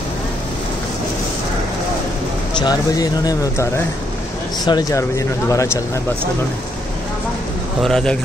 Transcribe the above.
4 बजे इन्होंने हमें उतारा है, 4:30 बजे इन्होंने दोबारा चलना है बस उन्होंने, और आधा।